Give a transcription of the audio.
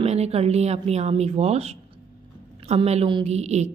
मैंने कर ली है अपनी आमी वॉश। अब मैं लूँगी एक।